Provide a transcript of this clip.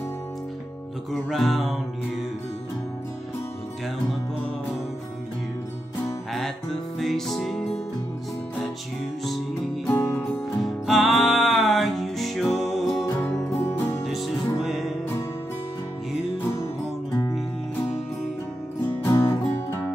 Look around you, look down the bar from you, at the faces that you see. Are you sure this is where you want to be?